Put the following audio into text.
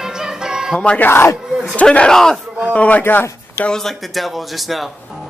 Oh my god! Turn that off! Oh my god. That was like the devil just now.